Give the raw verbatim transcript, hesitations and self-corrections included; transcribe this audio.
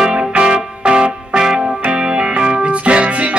It's getting